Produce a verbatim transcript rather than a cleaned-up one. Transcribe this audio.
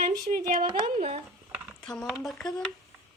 Gelmiş mi diye bakalım mı? Tamam, bakalım.